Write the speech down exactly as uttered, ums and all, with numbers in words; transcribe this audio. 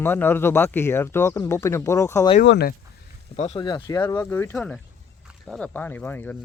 મને અડધો બાકી છે, અડધો ને બપોરને પોરો ખાવા આવ્યો ને પાછો જ્યાં ચાર વાગે ઉઠ્યો ને સારા પાણી પાણી કરી.